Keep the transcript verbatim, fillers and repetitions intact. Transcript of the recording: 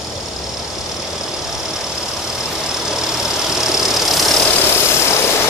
(no speech)